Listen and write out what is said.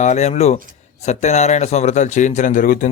ఆలయంలో సత్యనారాయణ స్వామి వ్రతాలు చేయించడం జరుగుతుంది.